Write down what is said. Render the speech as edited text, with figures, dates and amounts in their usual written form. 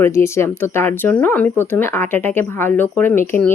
দিয়েছিলাম। তো তার জন্য আমি প্রথমে আটাটাকে ভালো করে মেখে নিয়ে।